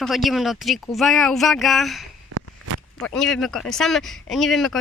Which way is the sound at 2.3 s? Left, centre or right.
Right.